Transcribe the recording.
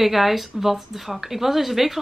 Hey guys, what the fuck. Ik was deze week.